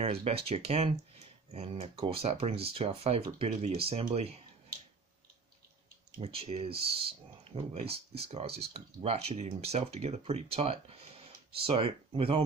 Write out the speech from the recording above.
As best you can. And of course that brings us to our favourite bit of the assembly, which is, oh, this guy's just ratcheted himself together pretty tight. So with old